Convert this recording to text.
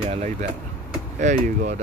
Yeah, like that. There you go.